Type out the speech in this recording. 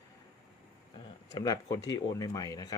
สำหรับคนที่โอนใหม่ๆนะครับ